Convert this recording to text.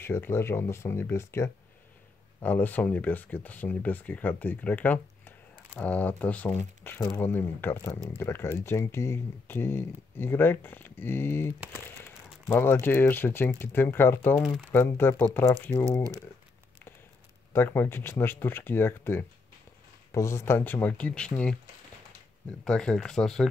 Świetle, że one są niebieskie, ale są niebieskie, to są niebieskie karty Y, a te są czerwonymi kartami Y. I dzięki ci, Y, i mam nadzieję, że dzięki tym kartom będę potrafił tak magiczne sztuczki jak ty. Pozostańcie magiczni, tak jak zawsze.